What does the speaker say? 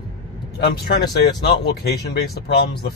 I'm just trying to say it's not location-based, the problems. The